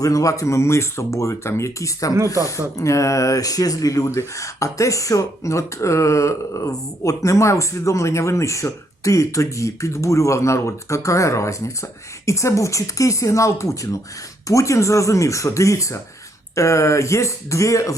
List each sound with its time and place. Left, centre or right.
0.0 s speech: left